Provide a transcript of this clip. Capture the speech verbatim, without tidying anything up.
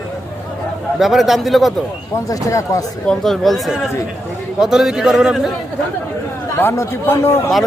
ব্যাপারে দাম দিল কত? পঞ্চাশ টাকা কষ্ট। পঞ্চাশ বলছে। জি। কত হলে বিক্রি করবেন আপনি? বান্ন তিপ্পান্ন। বান্ন।